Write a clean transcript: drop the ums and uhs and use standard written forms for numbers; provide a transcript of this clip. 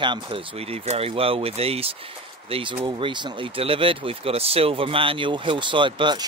Campers, we do very well with these. These are all recently delivered. We've got a silver manual Hillside Birch.